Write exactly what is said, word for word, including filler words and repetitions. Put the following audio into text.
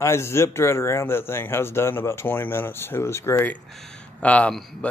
I zipped right around that thing. I was done in about twenty minutes. It was great. Um, but.